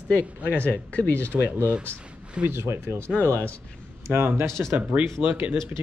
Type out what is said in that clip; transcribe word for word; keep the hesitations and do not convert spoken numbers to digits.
Stick, like I said, could be just the way it looks, could be just the way it feels. Nonetheless, um, that's just a brief look at this particular.